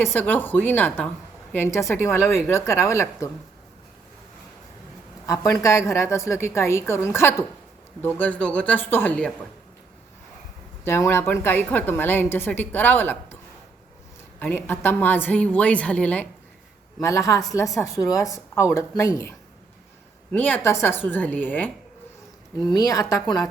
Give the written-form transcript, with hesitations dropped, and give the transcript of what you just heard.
हे सगळं होईना आता, यांच्यासाठी मला वेगळं करावं लागतं. आपण काय घरात असलं की काही करून खातो, दोघंच दोघंच असतो हल्ली आपण, त्यामुळे आपण काही खातो. मला यांच्यासाठी करावं लागतं. आणि आता माझंही वय झालेलं आहे, मला हा असला सासूरवास आवडत नाही आहे. मी आता सासू झाली आहे, मी आता कुणा.